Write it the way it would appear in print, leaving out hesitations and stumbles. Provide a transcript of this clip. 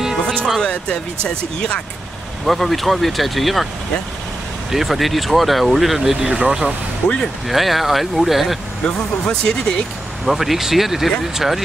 Hvorfor tror du, at vi er taget til Irak? Hvorfor vi tror, vi er taget til Irak? Ja. Det er fordi, de tror, der er olie dernede, de kan slås om. Olie? Ja, ja, og alt muligt andet. Men hvorfor siger de det ikke? Hvorfor de ikke siger det? Det er fordi, det tør de.